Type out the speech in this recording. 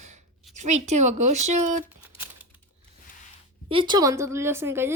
3, 2, 1, go shoot. 1초 먼저 돌렸으니까.